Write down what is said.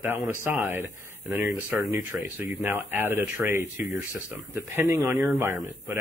That one aside, and then you're going to start a new tray. So you've now added a tray to your system, depending on your environment. But